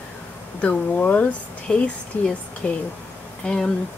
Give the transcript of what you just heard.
The world's tastiest kale. And